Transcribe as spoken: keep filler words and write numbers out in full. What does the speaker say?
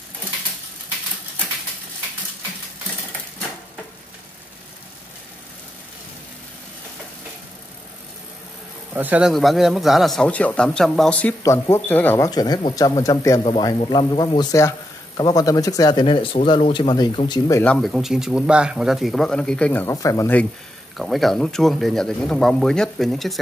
Xe đang được bán với mức giá là sáu triệu tám trăm bao ship toàn quốc cho tất cả các bác, chuyển hết một trăm phần trăm tiền và bảo hành một năm cho các bác mua xe. Các bác quan tâm đến chiếc xe thì liên hệ số Zalo trên màn hình không chín bảy năm bảy không chín chín bốn ba. Ngoài ra thì các bác ấn đăng ký kênh ở góc phải màn hình cộng với cả nút chuông để nhận được những thông báo mới nhất về những chiếc xe.